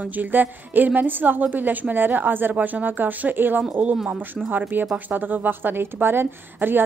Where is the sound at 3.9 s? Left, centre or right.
Centre.